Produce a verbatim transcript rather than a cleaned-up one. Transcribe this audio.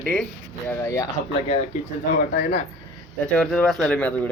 या या आपला किचनचा वाटा आहे ना, त्याच्यावरतीच बसलेलो मी आता.